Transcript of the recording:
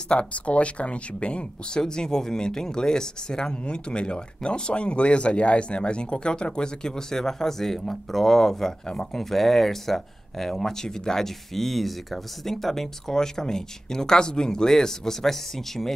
Está psicologicamente bem, o seu desenvolvimento em inglês será muito melhor. Não só em inglês, aliás, né, mas em qualquer outra coisa que você vai fazer, uma prova, uma conversa, uma atividade física, você tem que estar bem psicologicamente. E no caso do inglês, você vai se sentir melhor.